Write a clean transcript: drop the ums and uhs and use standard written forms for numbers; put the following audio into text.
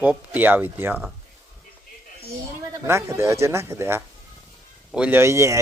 પોપટી આવી હતી. હા, નાખી દે, હજે નાખી દે. હા, ઓલો.